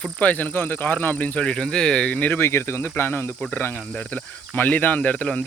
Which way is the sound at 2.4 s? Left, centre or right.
Left.